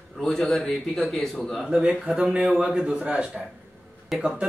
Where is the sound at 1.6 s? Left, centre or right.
Centre.